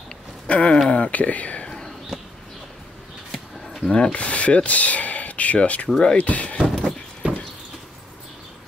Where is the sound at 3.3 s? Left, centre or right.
Centre.